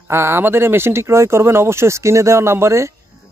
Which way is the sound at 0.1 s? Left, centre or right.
Right.